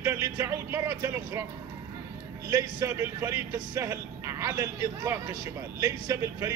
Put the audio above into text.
لتعود مرة أخرى. ليس بالفريق السهل على الإطلاق الشمال، ليس بالفريق.